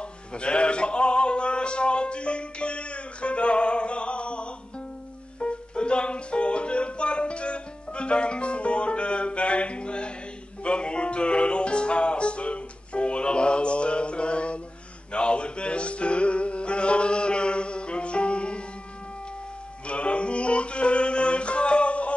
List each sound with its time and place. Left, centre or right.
0.3 s music: left
19.9 s music: left